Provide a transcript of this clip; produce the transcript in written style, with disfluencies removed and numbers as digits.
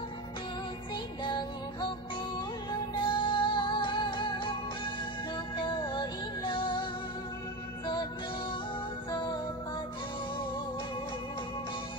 Tus txiv neej hauv kuv lub neej, hlub koj ib leeg txog hnub txog pab tus.